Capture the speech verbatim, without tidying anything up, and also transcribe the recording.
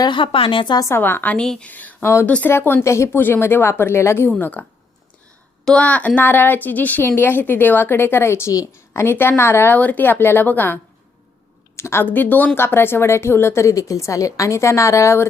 हा पाण्याचा असावा आणि दुसऱ्या कोणत्याही पूजेमध्ये वापरलेला घेऊ नका. तो नारळाची जी शेंडी आहे ती देवाकडे करायची आणि त्या नारळावरती आपल्याला बघा अगदी दोन कापराच्या वड्या ठेवलं तरी देखील चालेल आणि त्या नारळावर.